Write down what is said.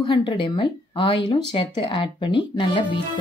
200 ml ஆயிலும் சேர்த்து add பண்ணி நல்லா பீட்.